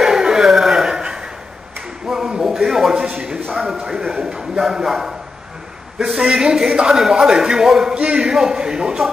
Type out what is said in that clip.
嘅。喂，冇幾耐之前你生個仔，你好感恩㗎。你4點幾打電話嚟叫我去醫院嗰度祈禱祝。